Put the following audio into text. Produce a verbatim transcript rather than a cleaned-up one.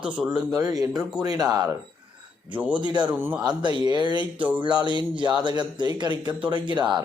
சொல்லுங்கள் என்று கூறினார். ஜோதிடரும் அந்த ஏழை தொழிலாளியின் ஜாதகத்தை கணிக்கத் தொடங்கினார்.